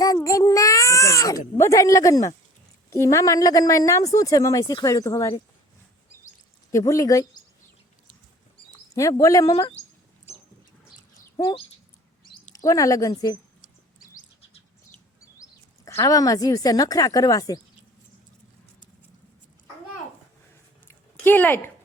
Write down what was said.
બધાના લગ્નમાં. ઈ મામાના લગ્નમાં એનું નામ શું છે? મમાએ શીખવાડ્યું હતું સવારે કે ભૂલી ગઈ? હે, બોલે મમા. હું કોના લગ્ન છે? ખાવામાં જીવ છે, નખરા કરવા છે. કે લાઈટ?